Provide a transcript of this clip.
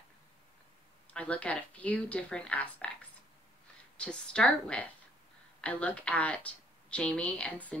I look at a few different aspects. To start with, I look at Jamie and Cindy.